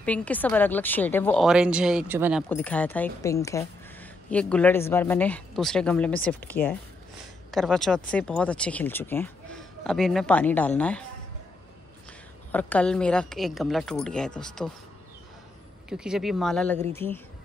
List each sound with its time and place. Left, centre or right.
0.0 s speech: centre
12.4 s speech: centre
15.9 s speech: centre